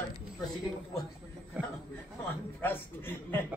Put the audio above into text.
Proceeding to one breast.